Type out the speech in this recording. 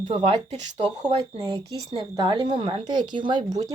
Підбивати, підштовхувати на якісь невдалі моменти, які в майбутньому.